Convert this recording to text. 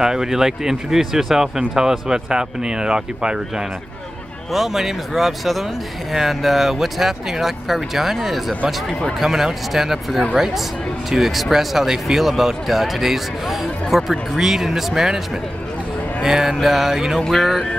Would you like to introduce yourself and tell us what's happening at Occupy Regina? Well, my name is Rob Sutherland, and what's happening at Occupy Regina is a bunch of people are coming out to stand up for their rights, to express how they feel about today's corporate greed and mismanagement. And, you know, we're